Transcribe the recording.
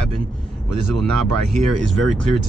With this little knob right here, it's very clear to